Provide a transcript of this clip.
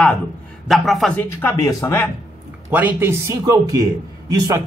Dá para fazer de cabeça, né? 45 é o quê? Isso aqui.